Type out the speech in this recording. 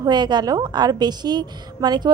হয়ে গেল। আর বেশি মানে কি।